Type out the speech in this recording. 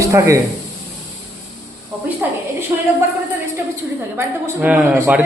থাকে। অফিস থাকে, এই যে শনি রোববার করে তো রেস্ট অফিস ছুটি থাকে, বাড়িতে বসে তো হ্যাঁ, বাড়ি।